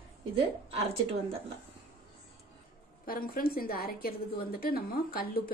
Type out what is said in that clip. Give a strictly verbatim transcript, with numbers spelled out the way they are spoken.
இது அரைச்சிட்டு வந்துடலாம். பாருங்க ஃப்ரெண்ட்ஸ், இந்த அரைக்கிறதுக்கு வந்துட்டு நம்ம கல்லுப்பு.